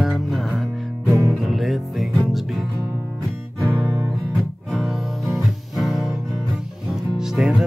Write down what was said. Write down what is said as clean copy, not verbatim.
I'm not gonna let things be. Stand up.